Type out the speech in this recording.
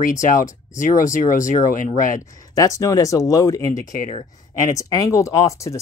Reads out 000 in red. That's known as a load indicator, and it's angled off to the